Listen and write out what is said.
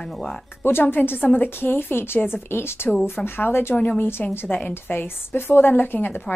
At work. We'll jump into some of the key features of each tool, from how they join your meeting to their interface, before then looking at the